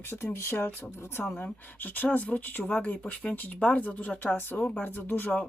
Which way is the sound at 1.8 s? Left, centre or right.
Left.